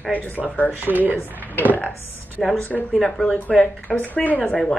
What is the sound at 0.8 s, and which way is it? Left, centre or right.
Speech, right.